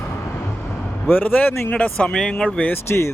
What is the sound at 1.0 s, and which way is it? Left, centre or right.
Speech, left.